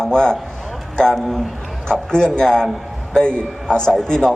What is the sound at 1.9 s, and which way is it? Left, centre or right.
A man's voice, centre.